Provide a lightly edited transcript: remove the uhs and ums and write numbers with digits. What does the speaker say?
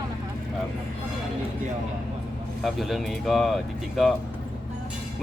ครับ ภาพยนตร์เรื่องนี้ก็จริงๆก็